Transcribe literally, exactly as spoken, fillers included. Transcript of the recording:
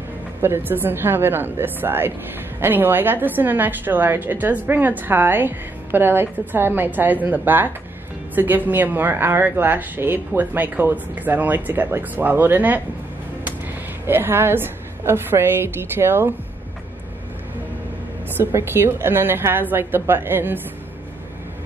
But it doesn't have it on this side. Anywho, I got this in an extra large. It does bring a tie, but I like to tie my ties in the back to give me a more hourglass shape with my coats because I don't like to get like swallowed in it. It has a fray detail, super cute, and then it has like the buttons.